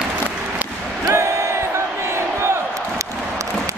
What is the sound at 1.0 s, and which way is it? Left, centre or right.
Crowd, right.